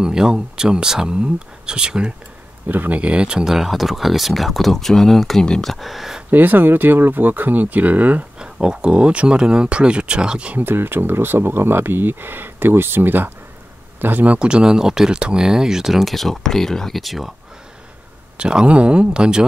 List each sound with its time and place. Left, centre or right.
0.0 s speech: centre
2.7 s speech: right
3.0 s speech: right; by 5.7 s centre
5.7 s speech: centre
6.3 s speech: right
8.4 s speech: centre
10.5 s speech: right
14.0 s speech: right; by 17.3 s centre
18.4 s speech: centre